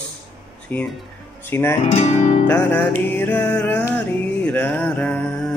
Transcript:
C9.